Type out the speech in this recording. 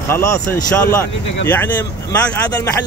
خلاص ان شاء الله. يعني ما هذا المحل.